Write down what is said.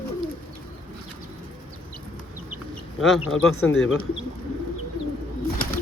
Ha, al bak sen de ye bak.